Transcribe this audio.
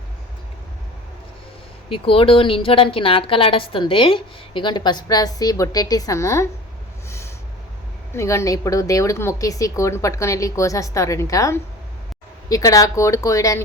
ఈ కోడు నించోడానికి నాటకాలు ఆడేస్తుంది. ఇగోండి పసుపు రాసి బొట్టెట్టేసాము. ఇగోండి ఇప్పుడు దేవుడికి మొక్కేసి కోడిని పట్టుకొని వెళ్ళి కోసేస్తారు. ఇంకా ఇక్కడ కోడి కోయడానికి.